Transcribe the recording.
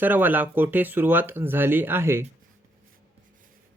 सरावाला कोठे सुरुवात झाली आहे?